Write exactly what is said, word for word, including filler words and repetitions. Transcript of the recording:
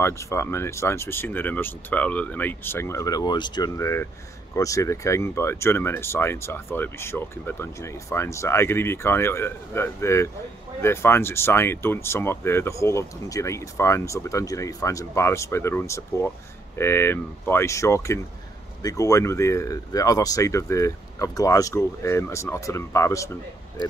For that minute silence. We've seen the rumours on Twitter that they might sing whatever it was during the God Save the King, but during the minute silence, I thought it was shocking by Dundee United fans. I agree with you, Carney, the, the, the fans that sang it don't sum up the, the whole of Dundee United fans. There'll be Dundee United fans embarrassed by their own support, um, but it's shocking. They go in with the, the other side of the of Glasgow um, as an utter embarrassment. Uh,